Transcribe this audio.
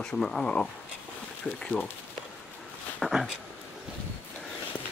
Something, I don't know. It's pretty cool.